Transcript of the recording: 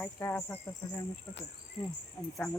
काय काय असा तसा काय नष्ट कर आणि चांगलं.